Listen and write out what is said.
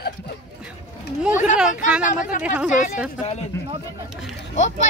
मुख र खाना मात्रै देखाउनु।